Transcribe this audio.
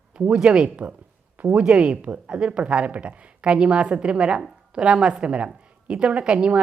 പൂജവയ്പ്പ് അതൊരു പ്രധാനപ്പെട്ട കന്നിമാസത്തിലും വരാം, തുലാമാസത്തിലും വരാം. ഇത്തവണ.